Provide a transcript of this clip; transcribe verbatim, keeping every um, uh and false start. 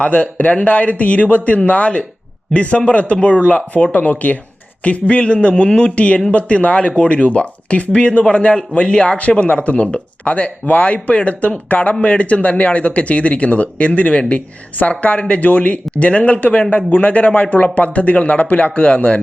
അത് രണ്ടായിരത്തി ഇരുപത്തി നാല് ഡിസംബർ എത്തുമ്പോഴുള്ള ഫോട്ടോ നോക്കിയേ. കിഫ്ബിയിൽ നിന്ന് മുന്നൂറ്റി എൺപത്തി നാല് കോടി രൂപ. കിഫ്ബി എന്ന് പറഞ്ഞാൽ വലിയ ആക്ഷേപം നടത്തുന്നുണ്ട്. അതെ, വായ്പ എടുത്തും കടം മേടിച്ചും തന്നെയാണ് ഇതൊക്കെ ചെയ്തിരിക്കുന്നത്. എന്തിനു വേണ്ടി? സർക്കാരിന്റെ ജോലി ജനങ്ങൾക്ക് വേണ്ട ഗുണകരമായിട്ടുള്ള പദ്ധതികൾ നടപ്പിലാക്കുക എന്ന് തന്നെ.